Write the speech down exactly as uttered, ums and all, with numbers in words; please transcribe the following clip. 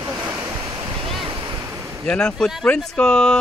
Yan ang footprints ko.